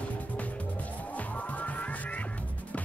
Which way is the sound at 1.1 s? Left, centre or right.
Left.